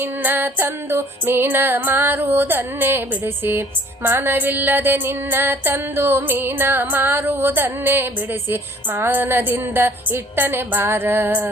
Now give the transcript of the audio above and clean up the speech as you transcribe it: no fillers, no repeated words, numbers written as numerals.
ನಿನ್ನ ತಂದು ಮೀನ ಮಾರುವುದನ್ನೇ ಬಿಡಿಸಿ, ಮಾನವಿಲ್ಲದೆ ನಿನ್ನ ತಂದು ಮೀನ ಮಾರುವುದನ್ನೇ ಬಿಡಿಸಿ, ಮಾನದಿಂದ ಇಟ್ಟನೆ ಬಾರ.